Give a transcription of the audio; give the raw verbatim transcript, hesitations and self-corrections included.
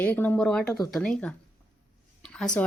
एक नंबर वाटत होतं नाही का असं.